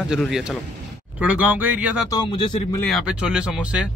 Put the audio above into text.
जरूरी है। चलो थोड़ा गांव का एरिया था तो मुझे सिर्फ मिले यहाँ पे छोले समोसे।